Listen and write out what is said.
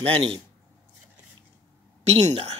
Manny Pina.